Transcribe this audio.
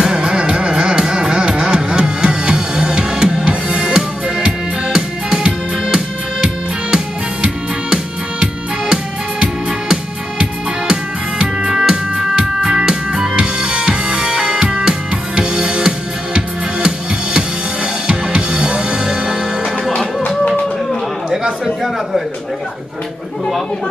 내가 쓸 게 하나 더 해줘. 내가 쓸 게.